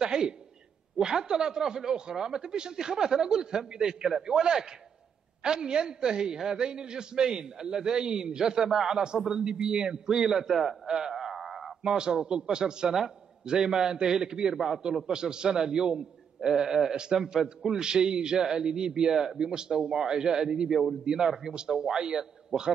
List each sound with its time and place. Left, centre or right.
0.0 s a man's voice: centre
10.9 s a sound: centre
11.8 s a man's voice: centre
22.5 s a man's voice: centre